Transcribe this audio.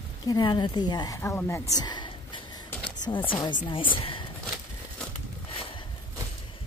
Get out of the elements. So that's always nice.